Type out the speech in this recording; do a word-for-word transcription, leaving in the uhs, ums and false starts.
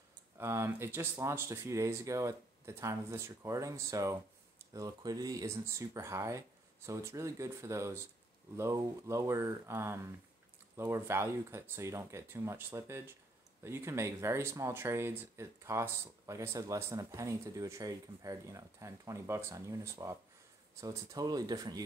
Um, it just launched a few days ago at the time of this recording, so the liquidity isn't super high. So it's really good for those low, lower, um, lower value, so you don't get too much slippage. But you can make very small trades. It costs, like I said, less than a penny to do a trade compared to, you know, ten, twenty bucks on Uniswap. So it's a totally different use.